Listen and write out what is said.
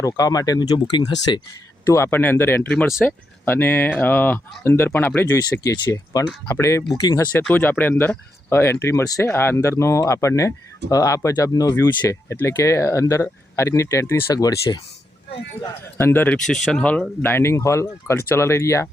રોકાવા માટેનું જો બુકિંગ હશે તો આપણને અંદર એન્ટ્રી મળશે અને અંદર પણ આપણે જોઈ શકીએ છીએ. પણ આપણે બુકિંગ હશે તો જ આપણે અંદર એન્ટ્રી મળશે. આ અંદરનો આપણને આ પંજાબનો વ્યૂ છે, એટલે કે અંદર આ રીતની ટેન્ટની સગવડ છે. અંદર reception hall, dining hall, cultural area.